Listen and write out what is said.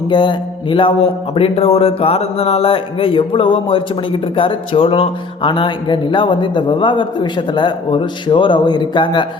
இங்கே நிலாவும் அப்படின்ற ஒரு காரணத்தினால இங்கே எவ்வளவோ முயற்சி பண்ணிக்கிட்டு இருக்காரு சோழனும். ஆனால் இங்கே நிலா வந்து இந்த விவாகரத்து விஷயத்தில் ஒரு ஷோராகவும் இருக்காங்க.